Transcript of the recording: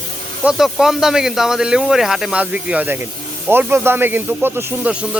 কত কম দামে কিন্তু আমাদের লেমুবাড়ি হাটে মাছ বিক্রি হয় দেখেন, অল্প দামে কিন্তু কত সুন্দর সুন্দর।